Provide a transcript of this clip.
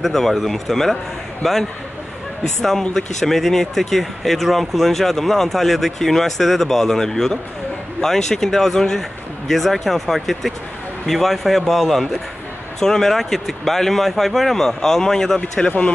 De vardı muhtemelen. Ben İstanbul'daki işte Medeniyet'teki Eduroam kullanıcı adımla Antalya'daki üniversitede de bağlanabiliyordum. Aynı şekilde az önce gezerken fark ettik. Bir Wi-Fi'ye bağlandık. Sonra merak ettik. Berlin Wi-Fi var ama Almanya'da bir telefon